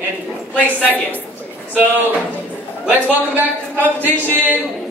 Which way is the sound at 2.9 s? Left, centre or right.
Right.